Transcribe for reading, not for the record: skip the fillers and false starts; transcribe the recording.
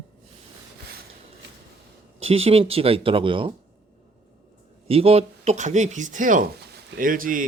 70인치가 있더라고요. 이것도 가격이 비슷해요. LG.